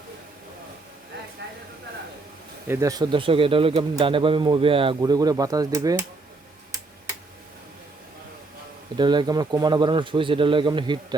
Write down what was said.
এই দর্শক, এটা হলো কি আপনি ডানে বামে ঘুরে ঘুরে বাতাস দেবে। এটা হলো কি আমরা কমানো বাড়ানোর সুইচ, এটা হলো কি আপনার হিটটা।